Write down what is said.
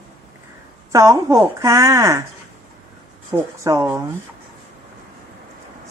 26ค่ะ 62